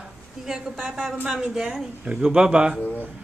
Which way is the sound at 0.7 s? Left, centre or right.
Centre.